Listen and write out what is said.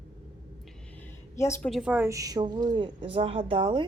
Я сподіваюся, що ви загадали.